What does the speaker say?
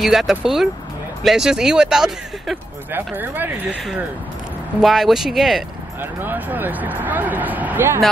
You got the food? Yeah. Let's just eat without them. Was that for everybody or just for her? Why? What she get? I don't know. I saw like $60. Yeah.